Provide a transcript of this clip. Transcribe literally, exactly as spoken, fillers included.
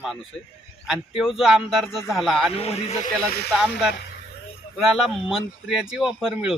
माणूस आहे. आणि तो जो आमदार जर झाला आणि वरी जर त्याला जर आमदाराला मंत्र्याची ऑफर मिळत.